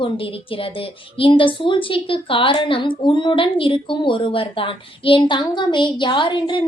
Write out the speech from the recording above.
கொண்டிருக்கிறது. இந்த சூழ்ச்சிக்கு காரணம் உன்னுடன் இருக்கும் ஒருவர்தான். என் தங்கமே, யாரென்று